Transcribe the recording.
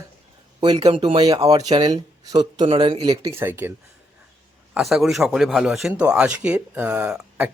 Welcome to my our channel Satyanarayan electric cycle. আশা করি সকলে ভালো আছেন। তো আজকে।